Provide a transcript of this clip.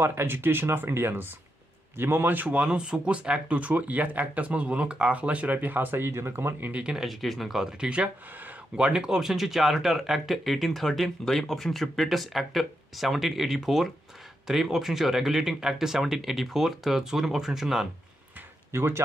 For education of Indians. یِمو منٛز چھُ وَنُن سُہ کُس ایکٹ چھُ یَتھ ایکٹس منٛز ووٚنُکھ 1 لچھ رۄپیہِ ہسا یی دِنہٕ کٕمن؟ انڈیہکٮ۪ن ایجوکیشنن خٲطرٕ، ٹھیٖک چھا؟ گۄڈنیُک آپشن چھُ چارٹر ایکٹ 1813، دوٚیِم آپشن چھُ پِٹس ایکٹ 1784، ترٛیٚیِم آپشن چھُ ریگولیٹنگ ایکٹ 1784 تہٕ ژوٗرِم آپشن چھُ نن۔ یہِ گوٚو۔